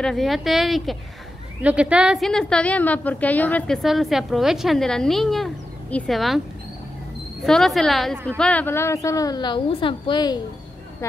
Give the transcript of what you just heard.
Pero fíjate, Eddie, que lo que estás haciendo está bien, va, porque hay hombres que solo se aprovechan de la niña y se van. Solo se la, disculpa la palabra, solo la usan, pues, y la